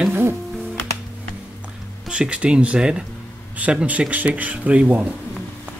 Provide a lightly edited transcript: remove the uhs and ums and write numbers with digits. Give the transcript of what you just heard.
16Z 76631.